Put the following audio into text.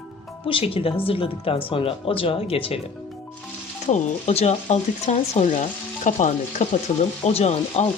Bu şekilde hazırladıktan sonra ocağa geçelim. Tavuğu ocağa aldıktan sonra kapağını kapatalım. Ocağın altı.